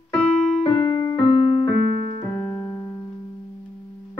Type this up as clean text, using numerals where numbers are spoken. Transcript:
(no speech)